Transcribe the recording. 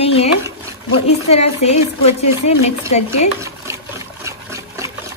नहीं है वो इस तरह से इसको अच्छे से मिक्स करके।